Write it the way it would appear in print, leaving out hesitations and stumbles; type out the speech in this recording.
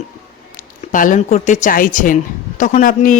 পালন করতে চাইছেন, তখন আপনি